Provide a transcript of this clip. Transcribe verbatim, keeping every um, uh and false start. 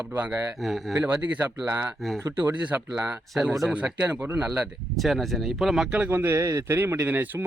சாப்பிடுவாங்க. ஆ, ஆ. இல்லை வதக்கி சாப்பிடலாம், சுட்டு ஒடிச்சு சாப்பிடலாம். அது உடம்பு சக்தியான பொருள், நல்லது. சரிண்ணா சரிண்ணா. இப்போ மக்களுக்கு வந்து இது தெரிய மாட்டேங்குதுண்ணே சும்மா.